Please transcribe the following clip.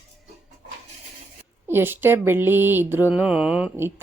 ಎಷ್ಟೇ ಬೆಳ್ಳಿ ಇದ್ರೂ.